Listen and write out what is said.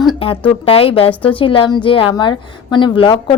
এতটাই ব্যস্ত ছিলাম যে আমার মানে ব্লগ।